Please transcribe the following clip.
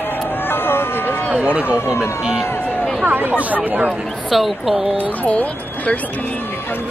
I want to go home and eat. I'm starving. So cold. Cold, thirsty, hungry.